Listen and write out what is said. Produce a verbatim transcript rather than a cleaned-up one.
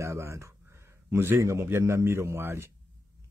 Abantu muzeeyi nga mu bya Namiiro mwali.